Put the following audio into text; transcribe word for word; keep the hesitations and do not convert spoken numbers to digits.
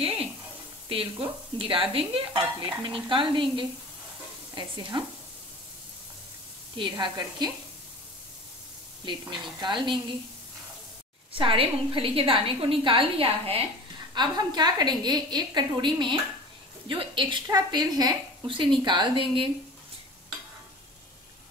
तेल को गिरा देंगे और प्लेट में निकाल देंगे। ऐसे हम टेढ़ा करके प्लेट में निकाल लेंगे। सारे मूंगफली के दाने को निकाल लिया है। अब हम क्या करेंगे, एक कटोरी में जो एक्स्ट्रा तेल है उसे निकाल देंगे।